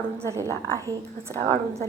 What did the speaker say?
काढून झालेला आहे, कचरा काढून झालेला.